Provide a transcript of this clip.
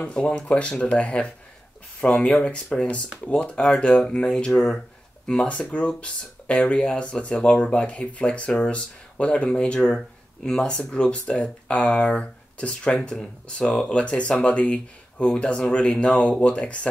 One question that I have from your experience, what are the major muscle groups, areas, let's say lower back, hip flexors, what are the major muscle groups that are to strengthen? So let's say somebody who doesn't really know what